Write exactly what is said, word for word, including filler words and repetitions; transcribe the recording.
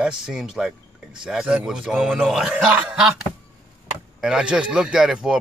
That seems like exactly, what's, Exactly what's going, going on. And I just looked at it for a